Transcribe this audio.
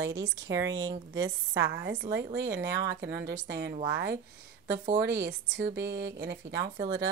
Ladies carrying this size lately, and now I can understand why. The 40 is too big, and if you don't fill it up,